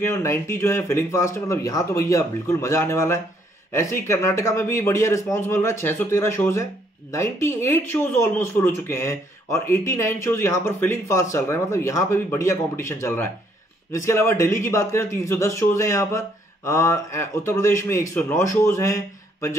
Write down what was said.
हैं और 90 जो है फिलिंग फास्ट है, मतलब यहाँ तो भैया बिल्कुल मजा आने वाला है। ऐसे ही कर्नाटका में भी बढ़िया रिस्पॉन्स मिल रहा है, 613 शोज है, 98 shows almost full हो चुके हैं और 89 शोज यहाँ पर फिलिंग फास्ट चल रहे हैं, मतलब यहाँ पे भी बढ़िया कंपटीशन चल रहा है। इसके अलावा दिल्ली की बात करें 310 शोज हैं यहाँ पर, उत्तर प्रदेश में 109 शोज हैं, पंजाब।